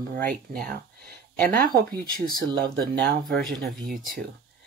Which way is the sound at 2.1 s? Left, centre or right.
Right.